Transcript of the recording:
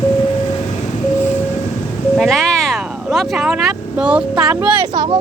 ไปแล้ว รอบเช้านะครับโดตามด้วย